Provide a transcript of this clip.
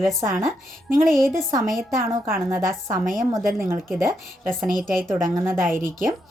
ആണ്. നിങ്ങൾ ഏത് സമയത്താണോ കാണുന്നത് ആ സമയം മുതൽ നിങ്ങൾക്കിത് റെസനേറ്റായി തുടങ്ങുന്നതായിരിക്കും.